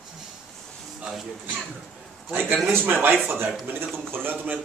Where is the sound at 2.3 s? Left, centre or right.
Right.